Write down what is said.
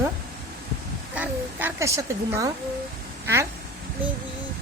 কার কার কার সাথে ঘুমাও? আর? বেবি।